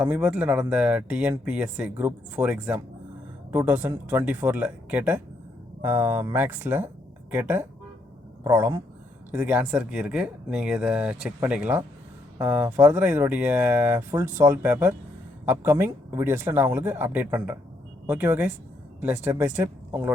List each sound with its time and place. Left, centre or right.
0.0 s speech: centre